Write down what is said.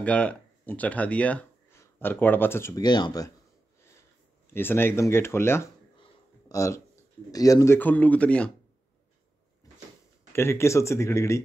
ऊंचा ठा दिया और कुआड़ पाछा छुप गया यहाँ पे। इसने एकदम गेट खोलिया और यानु देखो उल्लू कितनिया कैसे क्या सोचे थी खड़ी खड़ी।